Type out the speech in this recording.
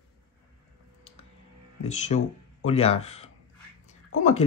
Deixa eu olhar. Como aquele